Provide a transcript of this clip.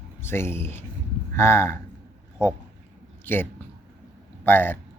4 5 6 7 8